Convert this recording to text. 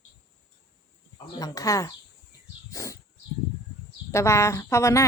หลังคา แต่ว่าภาวนา